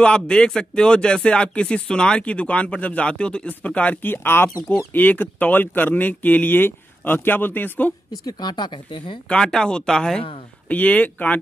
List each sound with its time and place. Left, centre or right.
0.0 s speech: centre
8.3 s speech: left
9.3 s speech: centre
10.7 s speech: centre